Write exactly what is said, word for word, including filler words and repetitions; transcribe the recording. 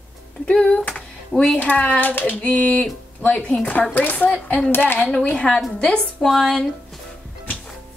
We have the light pink heart bracelet, and then we have this one.